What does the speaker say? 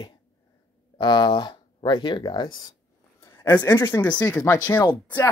Right here, guys. And it's interesting to see because my channel